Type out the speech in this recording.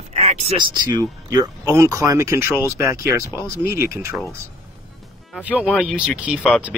Access to your own climate controls back here, as well as media controls. Now, if you don't want to use your key fob to be